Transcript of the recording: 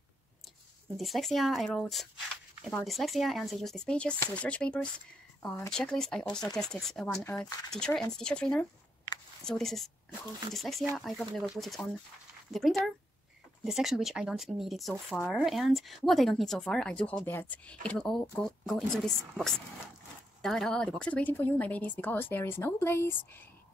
Dyslexia, I wrote about dyslexia and I used these pages, research papers, checklist. I also tested one teacher and teacher trainer. So this is the whole thing, dyslexia. I probably will put it on the printer, the section which I don't need it so far, and what I don't need so far, I do hope that it will all go into this box. Ta-da! The box is waiting for you, my babies, because there is no place.